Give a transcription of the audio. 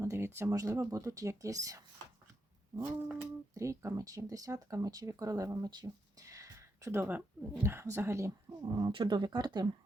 Дивіться, можливо, будуть якісь трійка мечів, десятка мечів і королева мечів. Чудове, взагалі, чудові карти.